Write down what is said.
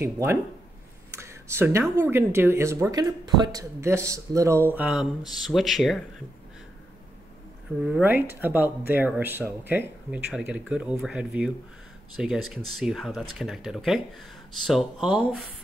One. So now what we're going to do is we're going to put this little switch here right about there or so, okay? I'm going to try to get a good overhead view so you guys can see how that's connected, okay? So all